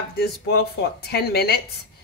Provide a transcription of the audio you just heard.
This boil for 10 minutes.